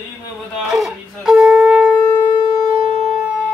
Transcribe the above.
Godavari.